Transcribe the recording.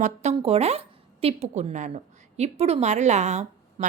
మొత్తం కూడా తిప్పుకున్నాను. ఇప్పుడు మరలా.